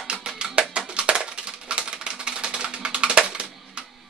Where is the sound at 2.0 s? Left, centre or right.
Right.